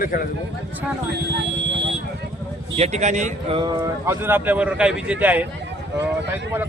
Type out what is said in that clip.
छान वाटलं. या ठिकाणी अजून आपल्याबरोबर काही विजेते आहेत. ताई, तुम्हाला.